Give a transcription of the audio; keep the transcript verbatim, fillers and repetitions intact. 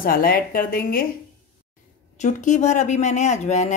मसाला add कर देंगे। चुटकी भर अभी मैंने अजवाइन।